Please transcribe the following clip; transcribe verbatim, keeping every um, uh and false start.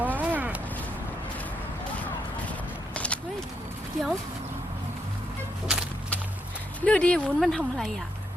เฮ้ย เดี๋ยว ดูดิวุ้นมันทำอะไรอ่ะ